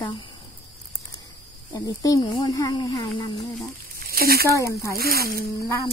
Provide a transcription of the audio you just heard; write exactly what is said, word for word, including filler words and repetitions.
Em đi tìm cái nguồn hàng này hai năm rồi đó. Tình cờ em thấy thì em làm.